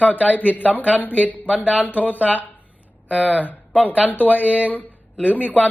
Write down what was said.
เข้าใจผิดสำคัญผิดบันดาลโทสะ ป้องกันตัวเอง หรือมีความ